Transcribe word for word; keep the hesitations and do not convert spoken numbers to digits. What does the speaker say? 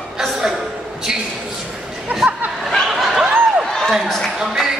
That's like genius right there. Thanks. I'm being